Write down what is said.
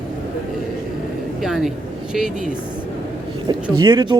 Yani şey değiliz. Çok Yeri.